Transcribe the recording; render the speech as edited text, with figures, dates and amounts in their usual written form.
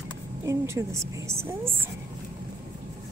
Into the spaces.